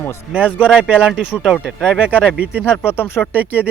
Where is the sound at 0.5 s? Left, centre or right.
Centre.